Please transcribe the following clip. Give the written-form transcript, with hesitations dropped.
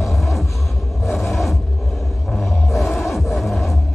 (no speech)